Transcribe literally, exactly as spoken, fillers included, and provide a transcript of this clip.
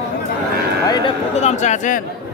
ভাই, এটা কত দাম চাইছেন?